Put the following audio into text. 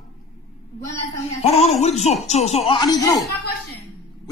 When last time we had Hold on, hold on. What did you, so I need to know. Answer my question.